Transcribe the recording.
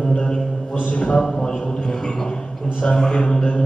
अंदर वो सिफात मौजूद हैं, इंसान के अंदर।